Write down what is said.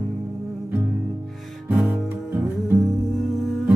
(no speech)